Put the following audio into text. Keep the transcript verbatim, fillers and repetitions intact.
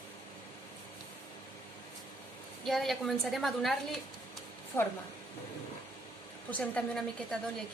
I ara ja començarem a donar-li forma. Posem també una miqueta d'oli aquí.